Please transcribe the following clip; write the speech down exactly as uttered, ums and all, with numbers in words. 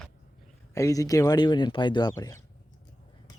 આવી જગ્યાએ વાડી હોય ને એનો ફાયદો આપણે.